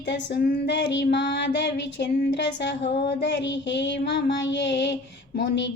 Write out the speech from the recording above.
సుందరి మాధవి చంద్ర సహోదరి హేమమయే ముని.